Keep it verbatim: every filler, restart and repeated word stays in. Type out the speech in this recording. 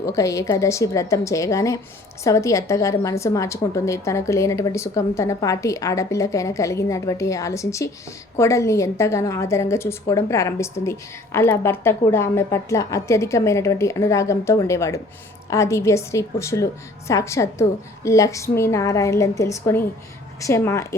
ఒక ఏకాదశి వ్రతం చేయగానే సవతి అత్తగారు మనసు మార్చుకుంటుంది. తనకు లేనటువంటి సుఖం తన పాటి ఆడపిల్లకైనా కలిగినటువంటి ఆలోచించి కోడల్ని ఎంతగానో ఆదరంగా చూసుకోవడం ప్రారంభిస్తుంది. అలా భర్త కూడా ఆమె పట్ల అత్యధికమైనటువంటి అనురాగంతో ఉండేవాడు. ఆ దివ్య స్త్రీ పురుషులు సాక్షాత్తు లక్ష్మీనారాయణలను తెలుసుకొని క్షమ.